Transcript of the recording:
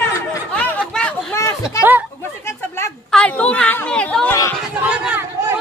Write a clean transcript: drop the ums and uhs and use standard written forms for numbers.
Oh, ugma sikat. Ugma sikat sa vlog. Ay, tunga ni, tunga. Tunga.